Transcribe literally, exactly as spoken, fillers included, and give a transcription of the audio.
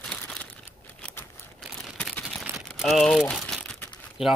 Oh.